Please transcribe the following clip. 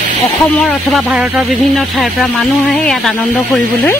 অসমৰ অথবা ভাৰতৰ বিভিন্ন ঠাইৰ পৰা মানুহ আহে ইয়াত আনন্দ কৰিবলৈ।